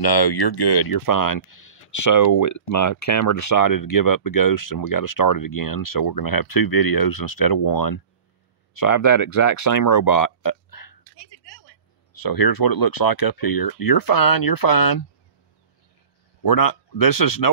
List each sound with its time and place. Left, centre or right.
0.0 s speech: left
16.4 s speech: left